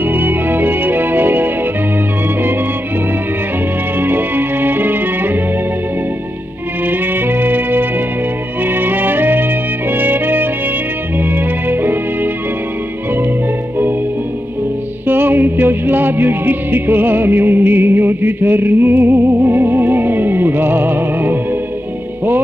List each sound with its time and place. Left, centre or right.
0.0 s music: right
4.0 s music: right
6.9 s music: right
11.1 s organ: right
15.0 s music: right